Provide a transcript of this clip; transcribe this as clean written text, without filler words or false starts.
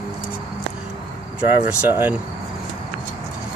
Driver's side.